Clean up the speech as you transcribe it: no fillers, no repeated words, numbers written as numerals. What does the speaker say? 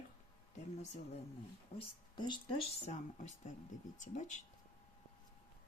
Темно-зеленої. Ось те ж саме, ось так дивіться, бачите?